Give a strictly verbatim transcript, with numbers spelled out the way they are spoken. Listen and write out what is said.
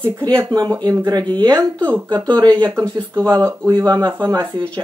Секретному ингредиенту, который я конфисковала у Ивана Афанасьевича.